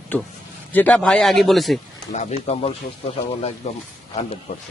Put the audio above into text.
যেটা ভাই আগে বলেছে। নাভি কম্বল সুস্থ সবল একদম 100%।